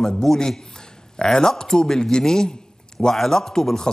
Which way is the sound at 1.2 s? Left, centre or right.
Centre.